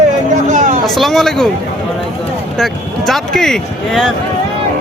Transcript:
আসসালামু আলাইকুম। জাত কি?